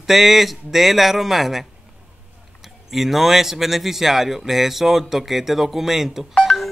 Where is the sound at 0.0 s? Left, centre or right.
Centre.